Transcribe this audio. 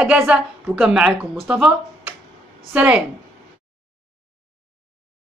اجازه. وكان معاكم مصطفى، سلام.